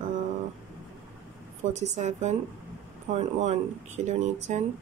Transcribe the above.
47.1 kilonewton.